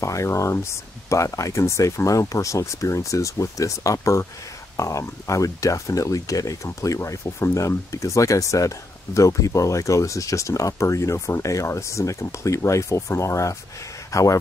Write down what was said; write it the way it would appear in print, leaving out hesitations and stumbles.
Firearms, but I can say from my own personal experiences with this upper, I would definitely get a complete rifle from them because, like I said, though people are like, oh, this is just an upper, you know, for an AR, this isn't a complete rifle from RF. However,